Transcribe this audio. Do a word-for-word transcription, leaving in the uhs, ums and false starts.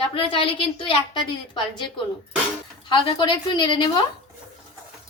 আপনারা চাইলে কিন্তু একটা দিয়ে দিতে পারেন, যে কোনো। হালকা করে একটু নেড়ে নেব।